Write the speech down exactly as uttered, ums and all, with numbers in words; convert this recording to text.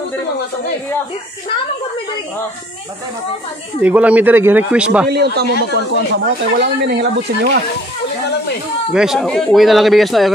Igo lang mi dire request ba. Dili unta mo makuan-kuan sa mo kay wala mi nang hilabot sa inyo ah. Guys, uwi na lang kami guys na.